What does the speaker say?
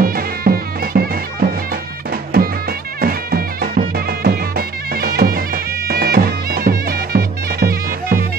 (no speech)